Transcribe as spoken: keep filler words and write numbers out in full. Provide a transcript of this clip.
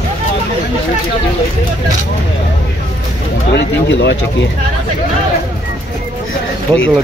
Controle tem de lote aqui. Quanto?